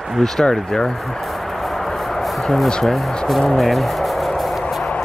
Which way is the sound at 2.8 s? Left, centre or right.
Centre.